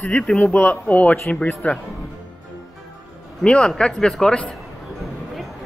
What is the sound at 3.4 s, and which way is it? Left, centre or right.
Speech, centre.